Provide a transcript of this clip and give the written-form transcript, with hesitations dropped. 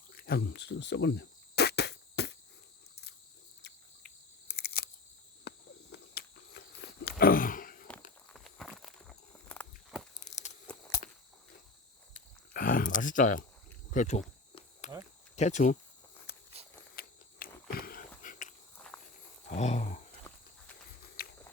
야, 썩었네. 아, 맛있다, 야. 대추. 어? 대추. 아.